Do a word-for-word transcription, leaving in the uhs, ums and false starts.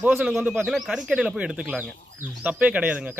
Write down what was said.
பர்சனுக்கு வந்து பார்த்தீங்கன்னா கறிக்கடையில் போய் எடுத்துக்கலாங்க, தப்பே கிடையாதுங்க.